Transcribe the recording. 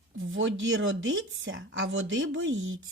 В воді родиться, а води боїться.